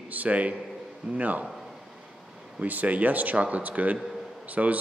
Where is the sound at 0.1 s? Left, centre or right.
Right.